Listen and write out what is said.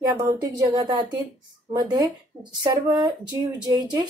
या भौतिक जगतातील मध्ये सर्व जीव जे जे.